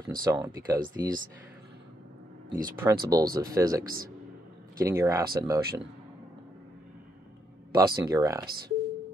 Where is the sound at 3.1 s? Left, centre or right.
Centre.